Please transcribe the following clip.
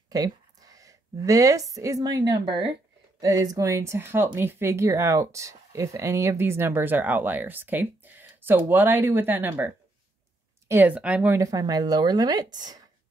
Okay, this is my number that is going to help me figure out if any of these numbers are outliers, okay? So what I do with that number is I'm going to find my lower limit.